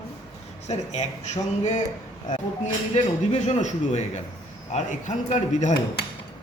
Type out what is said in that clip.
Sir, একসঙ্গে শপথ নিয়ে নিলেন, অধিবেশনও শুরু হয়ে গেল, আর এখানকার বিধায়ক।